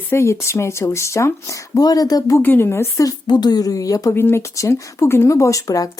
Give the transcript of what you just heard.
Yetişmeye çalışacağım. Bu arada bugünümü sırf bu duyuruyu yapabilmek için bugünümü boş bıraktım.